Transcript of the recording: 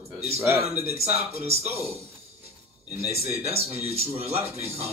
Is found at the top of the skull. And they said that's when your true enlightenment comes.